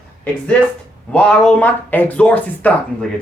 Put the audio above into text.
Exist, var olmak, exorcist'i aklınıza getirin.